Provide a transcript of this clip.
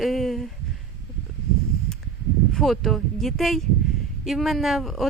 Фото дітей. І в мене.